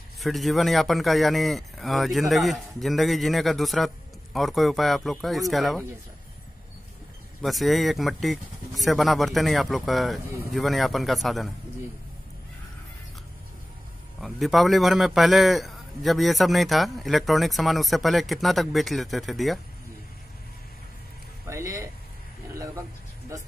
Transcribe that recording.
फिर जीवन यापन का यानी जिंदगी जीने का दूसरा और कोई उपाय आप लोग का इसके अलावा? बस यही एक मट्टी से बना बर्तन ही आप लोग का जीवन यापन का साधन है। जी। दीपावली भर में पहले जब ये सब नहीं था इलेक्ट्रॉनिक सामान, उससे पहले कितना तक बेच लेते थे दिया? पहले लगभग 10।